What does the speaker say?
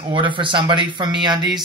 Order for somebody from MeUndies.